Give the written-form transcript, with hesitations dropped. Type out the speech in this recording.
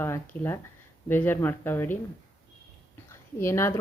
ಹಾಕಿಲ್ಲ, ಬೇಜಾರು ಮಾಡ್ಕೋಬೇಡಿ. ಏನಾದರೂ.